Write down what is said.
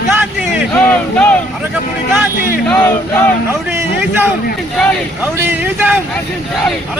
Gandhi, Arekapudi Gandhi, rowdyism, rowdyism.